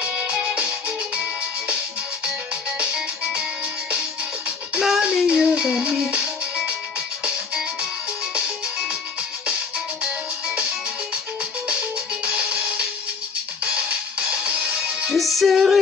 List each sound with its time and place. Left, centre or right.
0.0 s music: centre
4.7 s music: centre
13.7 s music: right
15.0 s music: centre